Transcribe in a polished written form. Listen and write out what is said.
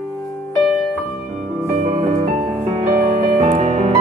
(no speech)